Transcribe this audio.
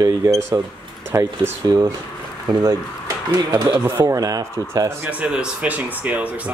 Show you guys how tight this feels. When you like a before and after test. I was going to say those fishing scales or something.